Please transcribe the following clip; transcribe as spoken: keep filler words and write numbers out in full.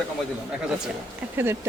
কমাই দিলাম এক হাজার টাকা। এক হাজার।